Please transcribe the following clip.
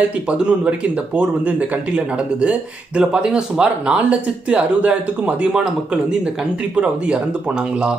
2011 வரைக்கும் இந்த போர் வந்து இந்த கண்ட்ரில நடந்தது. இதுல பாத்தீங்கன்னா சுமார் 4,60,000க்கும் அதிகமான மக்கள் வந்து இந்த கண்ட்ரி பூரா வந்து இறந்து போனாங்களா.